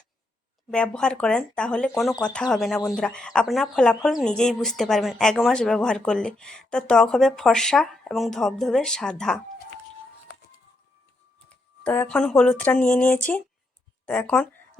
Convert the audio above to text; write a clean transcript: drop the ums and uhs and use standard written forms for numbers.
ব্যবহার করেন তাহলে কোনো কথা হবে না বন্ধুরা, আপনার ফলাফল নিজেই বুঝতে পারবেন এক মাস ব্যবহার করলে। তো ত্বক হবে ফর্সা এবং ধবধবে সাদা। তো এখন হলুদটা নিয়ে নিয়েছি। তো এখন।